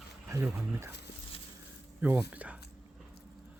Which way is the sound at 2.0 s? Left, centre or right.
Right.